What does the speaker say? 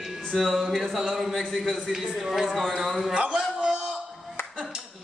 So he has a lot of Mexico City stories going on. ¡A huevo!